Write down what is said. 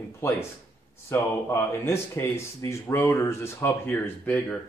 In place. So in this case, these rotors, this hub here is bigger.